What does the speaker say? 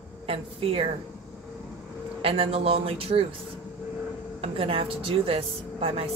and fear. And then the lonely truth. I'm going to have to do this by myself.